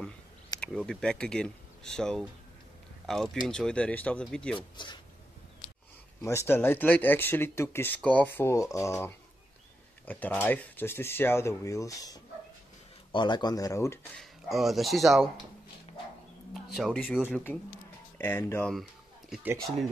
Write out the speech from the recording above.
We'll be back again. So I hope you enjoy the rest of the video. Mr. Late Late actually took his car for a drive just to see how the wheels are like on the road. This is how Jodi's wheels looking, and it actually